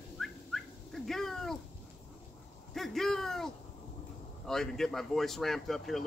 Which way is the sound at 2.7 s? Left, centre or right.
Centre.